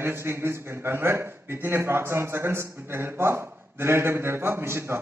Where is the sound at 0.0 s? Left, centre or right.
Right.